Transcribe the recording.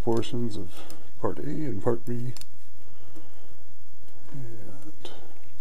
Portions of part A and part B. And